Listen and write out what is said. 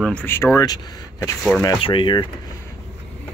Room for storage. Got your floor mats right here.